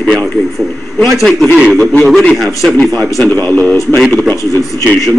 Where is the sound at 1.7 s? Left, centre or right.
Centre.